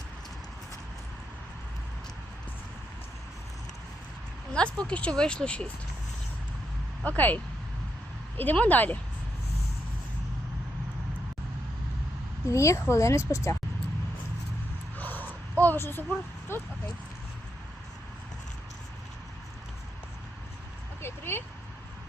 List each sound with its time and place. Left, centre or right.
4.5 s speech: centre
7.0 s speech: centre
12.5 s speech: left
14.9 s a sound: left
15.6 s speech: left
21.0 s vehicle: left